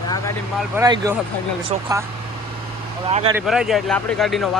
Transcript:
આ ગાડી માલ ભરાઈ ગયો ફાઇનલી ચોખા. હવે આ ગાડી ભરાઈ જાય એટલે આપણી ગાડીનો.